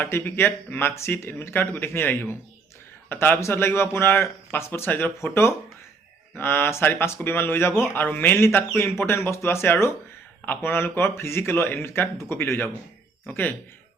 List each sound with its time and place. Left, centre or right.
0.0 s speech: left